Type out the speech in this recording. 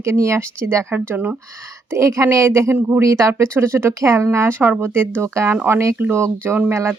নিয়ে আসছি দেখার জন্য। তো এখানে দেখেন ঘুড়ি, তারপরে ছোট ছোট খেলনা, শরবতের দোকান, অনেক লোকজন মেলা।